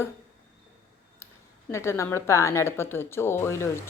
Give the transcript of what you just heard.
എന്നിട്ട് നമ്മൾ പാൻ അടുപ്പത്ത് വെച്ച് ഓയിലൊഴിച്ചു.